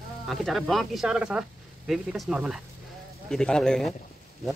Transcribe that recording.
आंखें चारा बाकी सारा का सारा baby face normal है। ये दिखाना पड़ेगा।